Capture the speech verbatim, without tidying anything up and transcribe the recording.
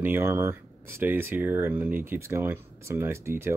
Knee armor stays here and the knee keeps going. Some nice detail.